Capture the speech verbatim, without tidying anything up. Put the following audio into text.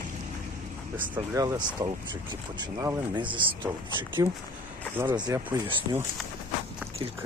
Виставляли стовпчики. Починали ми зі стовпчиків. Зараз я поясню кілька.